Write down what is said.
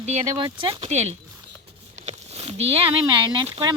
দিয়ে দেবো হচ্ছে তেল, দিয়ে আমি ম্যারিনেট করে।